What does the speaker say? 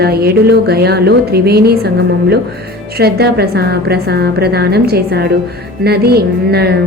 7లో గయాలో త్రివేణి సంగమంలో శ్రద్ధ ప్రదానం చేశాడు. నది.